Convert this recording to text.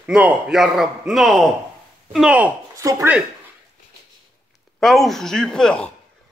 Non, ya Rab, non, non, s'il te plaît. Ah ouf, j'ai eu peur.